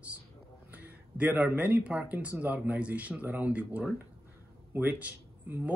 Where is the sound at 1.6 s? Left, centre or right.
Right.